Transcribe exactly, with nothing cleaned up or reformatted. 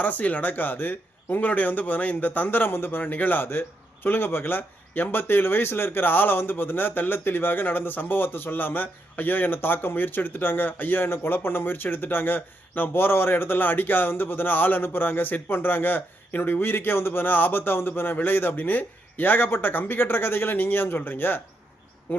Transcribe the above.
அரசியல் நடக்காது. உங்களுடைய வந்து பார்த்தீங்கன்னா இந்த தந்திரம் வந்து பார்த்தீங்கன்னா நிகழாது. சொல்லுங்க பார்க்கல. எண்பத்தேழு வயசுல இருக்கிற ஆளை வந்து பார்த்தீங்கன்னா தெள்ள தெளிவாக நடந்த சம்பவத்தை சொல்லாம, ஐயோ என்னை தாக்க முயற்சி எடுத்துட்டாங்க, ஐயோ என்னை கொலை பண்ண முயற்சி எடுத்துட்டாங்க, நான் போற வர இடத்தெல்லாம் அடிக்க வந்து பார்த்தீங்கன்னா ஆள் அனுப்புறாங்க, செட் பண்றாங்க, என்னுடைய உயிருக்கே வந்து பார்த்தீங்கன்னா ஆபத்தா வந்து பார்த்தீங்கன்னா விளையுது அப்படின்னு ஏகப்பட்ட கம்பி கட்டுற கதைகளை நீங்க ஏன் சொல்றீங்க?